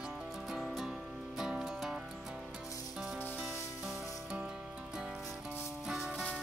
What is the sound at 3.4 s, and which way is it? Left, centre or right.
Music, centre.